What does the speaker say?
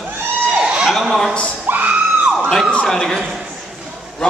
Kyle Marks, Michael Scheidegger,